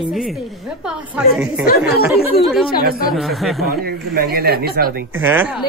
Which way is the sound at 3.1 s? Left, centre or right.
Centre.